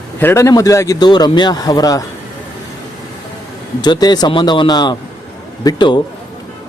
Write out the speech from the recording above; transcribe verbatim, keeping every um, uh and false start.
ಎರಡನೇ ಮದುವೆ ಆಗಿದ್ದು ರಮ್ಯಾ ಅವರ ಜೊತೆ ಸಂಬಂಧವನ್ನು ಬಿಟ್ಟು.